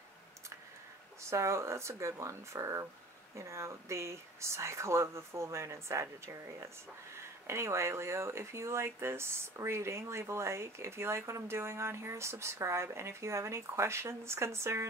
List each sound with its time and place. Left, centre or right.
1.2 s speech: right